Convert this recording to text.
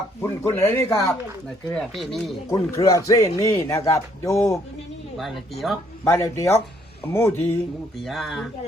คุณอะไรนี่ครับ ในเครือที่นี่ คุณเครือเส้นนี่นะครับอยู่ บ้านเลขที่ออก บ้านเลขที่ออกหมู่ที่ หมู่ที่5